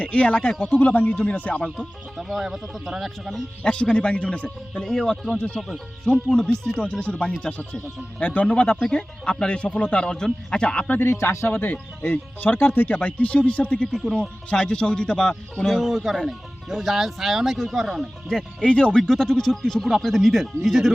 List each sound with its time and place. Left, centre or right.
0.0 s a man's voice: centre
1.8 s speech: centre
3.6 s a man's voice: centre
7.0 s a man's voice: centre
13.9 s a man's voice: centre
18.3 s speech: centre